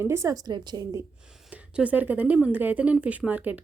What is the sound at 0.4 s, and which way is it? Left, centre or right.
Speech, right.